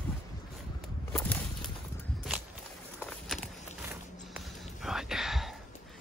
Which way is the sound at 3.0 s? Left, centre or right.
Centre.